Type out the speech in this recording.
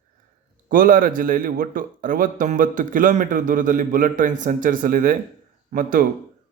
ಕೋಲಾರ ಜಿಲ್ಲೆಯಲ್ಲಿ ಒಟ್ಟು 69 ಕಿಲೋಮೀಟರ್ ದೂರದಲ್ಲಿ ಬುಲೆಟ್ ಟ್ರೈನ್ ಸಂಚರಿಸಲಿದೆ ಮತ್ತು.